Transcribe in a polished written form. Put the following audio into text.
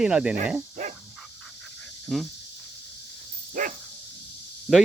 이나 되네. 응?